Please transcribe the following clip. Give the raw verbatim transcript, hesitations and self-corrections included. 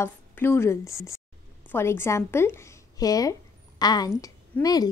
Plurals. For example, hair and milk.